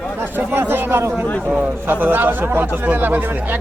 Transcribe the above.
7450 পর্যন্ত বলছে।